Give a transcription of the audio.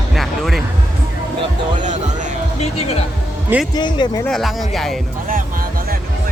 น่ะดูดิ เกือบโดนแล้วตอนแรก มีจริงเหรอ มีจริงเด็กเห็นเลยรังใหญ่ๆ ตอนแรกมาตอนแรกนึกว่า